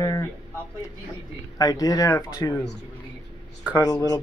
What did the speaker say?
I did have to cut a little